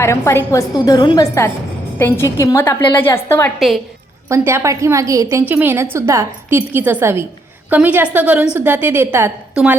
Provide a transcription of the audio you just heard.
पारंपरिक वस्तू धरून बसतात. त्यांची किंमत आपल्याला जास्त वाटते, पण त्या पाठीमागे त्यांची मेहनतसुद्धा तितकीच असावी. कमी जास्त करूनसुद्धा ते देतात तुम्हाला.